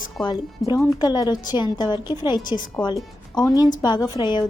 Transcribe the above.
చేసుకోవాలి. Brown colour వచ్చేంత వరకు ఫ్రై చేసుకోవాలి. ఆనియన్స్ బాగా ఫ్రై.